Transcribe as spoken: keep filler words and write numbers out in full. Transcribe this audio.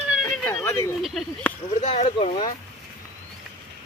பாத்தீங்களா? இப்படிதான் எடுக்கணுமா?